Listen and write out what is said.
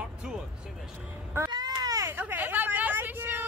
Talk to her. Say that shit. Okay, if I message you.